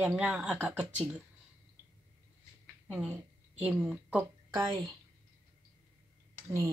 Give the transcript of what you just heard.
Ayamnya agak kecil. Ini imkokai. Ini.